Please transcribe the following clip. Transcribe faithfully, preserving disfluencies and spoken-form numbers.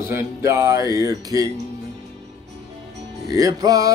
And die a king. If I